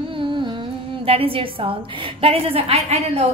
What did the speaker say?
That is your song. That is your song. I don't know.